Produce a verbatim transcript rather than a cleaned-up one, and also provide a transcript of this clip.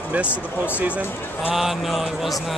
Miss of the postseason? Uh, no, it was not.